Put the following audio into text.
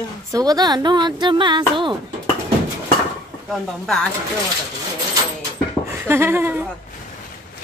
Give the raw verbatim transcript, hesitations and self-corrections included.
Số có tôi đâu cho mà số. Còn đồng bà thì tôi mà.